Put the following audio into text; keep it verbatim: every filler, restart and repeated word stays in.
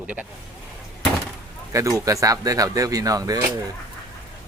เดียวกัน กระดูกกระซับเด้อครับเด้อพี่น้องเด้อ